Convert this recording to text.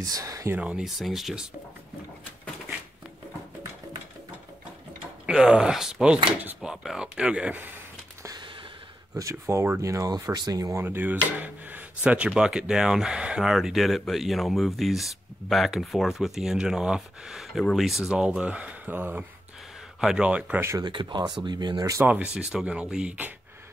You know, and these things just supposedly just pop out. Okay. Push it forward. You know, the first thing you want to do is set your bucket down, and I already did it, but you know, move these back and forth with the engine off. It releases all the hydraulic pressure that could possibly be in there. It's obviously still going to leak.